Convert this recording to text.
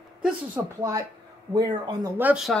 This is a plot where on the left side